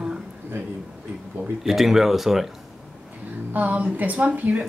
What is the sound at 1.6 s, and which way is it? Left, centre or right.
Speech, centre.